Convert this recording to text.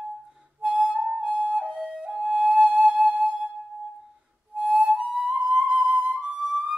(no speech)